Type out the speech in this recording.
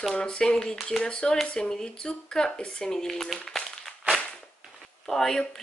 Sono semi di girasole, semi di zucca e semi di lino. Poi ho